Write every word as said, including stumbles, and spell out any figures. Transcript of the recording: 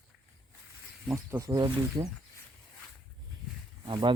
મસ્ત સોયાબીન છે. આ.